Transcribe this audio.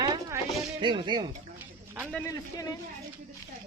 Teamo, teamo. Anda nilis kene.